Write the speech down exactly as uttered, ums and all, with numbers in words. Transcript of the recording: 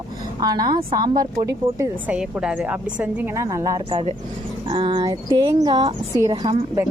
ஆனால் சாம்பார் பொடி போட்டு இது செய்யக்கூடாது. அப்படி செஞ்சிங்கன்னா நல்லா இருக்காது. தேங்காய், சீரகம், வெங்காயம்.